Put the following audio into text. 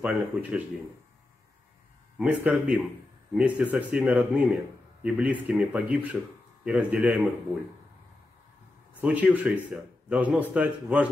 Учреждений. Мы скорбим вместе со всеми родными и близкими погибших и разделяем их боль. Случившееся должно стать важным.